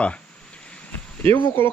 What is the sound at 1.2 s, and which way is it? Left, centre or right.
Speech, left.